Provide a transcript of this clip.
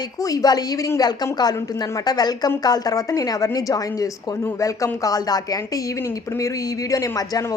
మీకు ఇవాళ evening welcome call ఉంటుందన్నమాట. Welcome call తర్వాత నేను ఎవరిని జాయిన్ చేసుకోను. Welcome call దాకే అంటే ఈవినింగ్. ఇప్పుడు మీరు ఈ వీడియో నేను మధ్యాహ్నం.